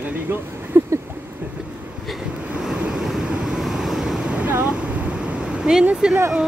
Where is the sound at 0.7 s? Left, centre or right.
Right.